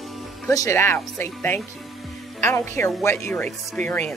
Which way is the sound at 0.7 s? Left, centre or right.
Left.